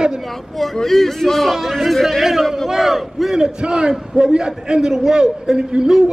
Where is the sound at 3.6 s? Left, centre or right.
Right.